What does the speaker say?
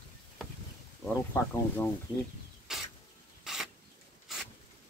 Agora o facãozão aqui.